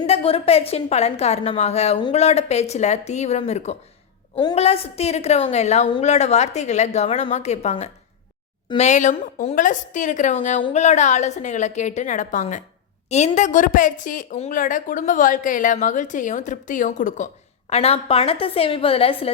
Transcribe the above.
இந்த குரு பயிற்சியின் பலன் காரணமாக உங்களோட பேச்சில் தீவிரம் இருக்கும். உங்களை சுற்றி இருக்கிறவங்க எல்லாம் உங்களோட வார்த்தைகளை கவனமாக கேட்பாங்க. மேலும் உங்களை சுற்றி இருக்கிறவங்க உங்களோட ஆலோசனைகளை கேட்டு நடப்பாங்க. இந்த குரு பயிற்சி உங்களோட குடும்ப வாழ்க்கையில் மகிழ்ச்சியும் திருப்தியும் கொடுக்கும். ஆனால் பணத்தை சேமிப்பதில் சில